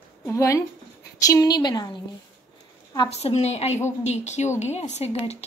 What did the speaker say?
1 chimney बना लेंगे। आप सबने I hope देखी होगी ऐसे घर की।